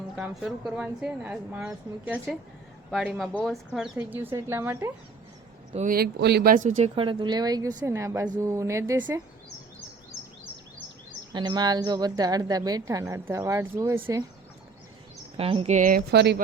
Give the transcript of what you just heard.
કામ શરૂ કરવાનું છે અને આ માણસ મૂક્યા છે. વાડીમાં બહુ જ ખડ થઈ ગયું છે એટલા માટે તો એક ઓલી બાજુ જે ખડ હતું લેવાઈ ગયું છે ને આ બાજુ નેદે છે. અને માલ જો બધા અડધા બેઠા ને અડધા વાટ જુએ છે, કારણ કે ફરી.